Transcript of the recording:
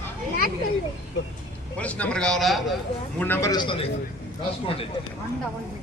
Police number కావాలా? 3 నెంబర్లు ఇస్తాను నీకు, రాసుకోండి.